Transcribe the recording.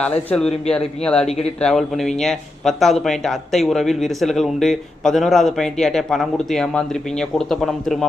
அலைச்சல் விரும்பியாக இருப்பீங்க, அதை அடிக்கடி ட்ராவல் பண்ணுவீங்க. 10வது பாயிண்ட், அத்தை உறவில் விரிசல்கள் உண்டு. 11வது பாயிண்ட், யார்ட்டையா பணம் கொடுத்து ஏமாந்துருப்பீங்க, கொடுத்த பணம் திரும்ப.